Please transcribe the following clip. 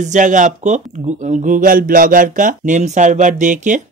इस जगह आपको गूगल ब्लॉगर का नेम सर्वर दे के।